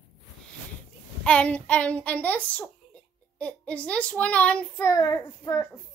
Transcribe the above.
And this is this one on for.